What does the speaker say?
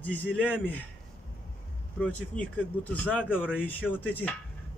Дизелями. Против них как будто заговор. И еще вот эти.